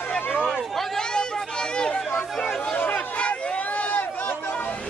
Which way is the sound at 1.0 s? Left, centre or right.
Left.